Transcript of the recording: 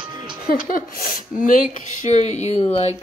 Make sure you like.